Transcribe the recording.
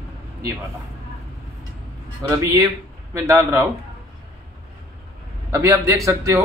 ये वाला। और अभी ये मैं डाल रहा हूँ। अभी आप देख सकते हो।